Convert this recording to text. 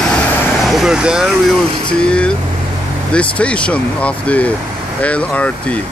Over there we will see the station of the LRT.